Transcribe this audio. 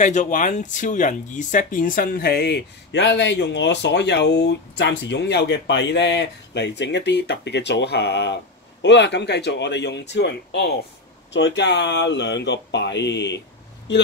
繼續玩超人 Z 變身器，而家咧用我所有暫時擁有嘅幣咧嚟整一啲特別嘅組合。好啦，咁繼續我哋用超人 Off，再加兩個幣。呢